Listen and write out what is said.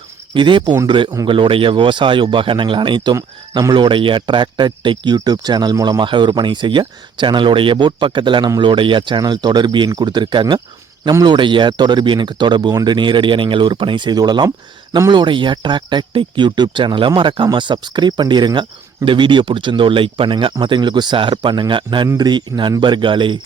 இதே போன்று உங்களுடைய விவசாய உபகரணங்கள் அனைத்தும் நம்மளுடைய tractor tech YouTube channel மூலமாக விற்பனை செய்ய சேனலுடைய போட் பக்கத்தில் நம்மளுடைய சேனல் தொடர்பு எண் கொடுத்துருக்காங்க. நம்மளுடைய தொடர்பு எண்ணுக்கு தொடர்பு கொண்டு நேரடியாக நீங்கள் விற்பனை செய்து கொள்ளலாம். நம்மளுடைய டிராக்டர் டெக் யூடியூப் சேனலை மறக்காமல் சப்ஸ்கிரைப் பண்ணிடுங்க. இந்த வீடியோ பிடிச்சிருந்தோ லைக் பண்ணுங்கள், மற்றவங்களுக்கு ஷேர் பண்ணுங்கள். நன்றி நண்பர்களே.